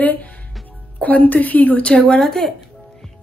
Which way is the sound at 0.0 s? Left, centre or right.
Left.